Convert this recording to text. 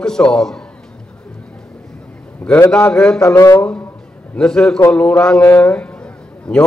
So geda ge talo Nyishi ko lurange.